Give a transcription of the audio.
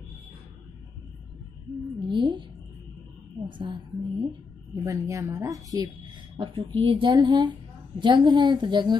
ये और साथ में ये बन गया हमारा शेप। अब चूंकि ये जल है, जग है, तो जग में।